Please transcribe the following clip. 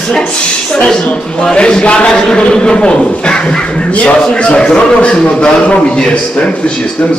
Też gadać do mikrofonu. Za drogą synodalną jestem, gdyż jestem.